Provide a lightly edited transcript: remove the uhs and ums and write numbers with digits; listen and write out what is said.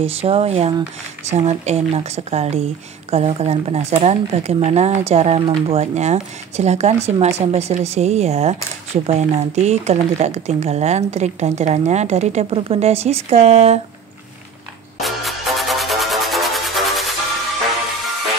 Deso yang sangat enak sekali. Kalau kalian penasaran bagaimana cara membuatnya, silahkan simak sampai selesai ya, supaya nanti kalian tidak ketinggalan trik dan caranya dari Dapur Bunda Siska.